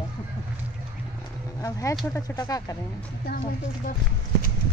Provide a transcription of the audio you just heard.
अब है छोटा छोटा, क्या करें।